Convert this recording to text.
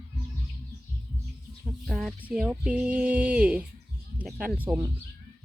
ผักกาดเขียวปี และขั้นสม